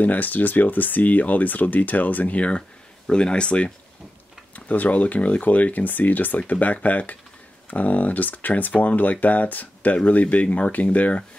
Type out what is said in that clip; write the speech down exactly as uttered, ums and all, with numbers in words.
Nice to just be able to see all these little details in here really nicely. Those are all looking really cool. There you can see just like the backpack uh, just transformed like that, that really big marking there.